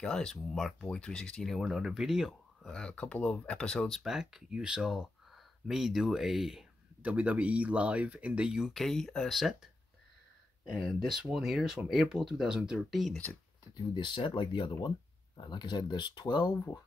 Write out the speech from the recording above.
Guys, Markboy 316 here with another video. A couple of episodes back, you saw me do a WWE Live in the UK set. And this one here is from April 2013. It's to do this set like the other one. Like I said, there's 12.